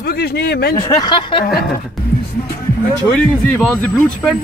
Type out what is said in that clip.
Wirklich nie, Mensch. Entschuldigen Sie, waren Sie Blutspenden?